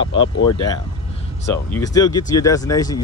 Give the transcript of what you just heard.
Up or down. So you can still get to your destination.